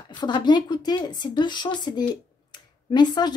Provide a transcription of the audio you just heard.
Il faudra bien écouter ces deux choses, c'est des messages.